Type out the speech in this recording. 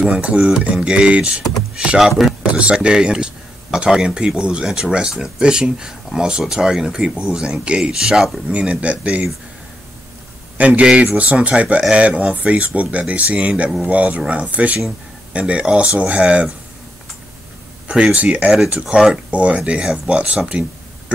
Include engaged shopper as a secondary interest. I'm targeting people who's interested in fishing. I'm also targeting people who's engaged shopper, meaning that they've engaged with some type of ad on Facebook that they've seen that revolves around fishing, and they also have previously added to cart or they have bought something.